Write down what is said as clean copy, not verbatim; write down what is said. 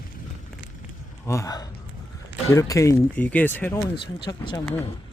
와, 이렇게 이게 새로운 선착장을.